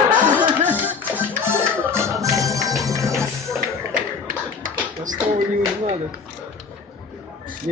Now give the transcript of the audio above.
А что вы не узнали?